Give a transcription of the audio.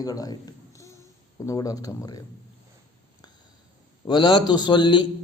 ായിട്ട് ഒന്നുകൂടെ അർത്ഥം പറയാം. വലാ തുസല്ലി.